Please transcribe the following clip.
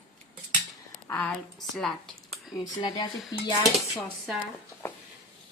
আর স্যালাডে আছে পেঁয়াজ, শসা।